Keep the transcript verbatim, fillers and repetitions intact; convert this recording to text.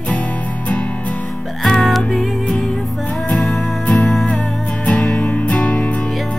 But I'll be fine. Yeah.